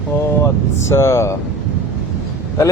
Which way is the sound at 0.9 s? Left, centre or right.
Left.